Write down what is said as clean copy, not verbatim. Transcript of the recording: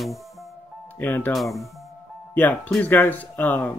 And yeah, please guys,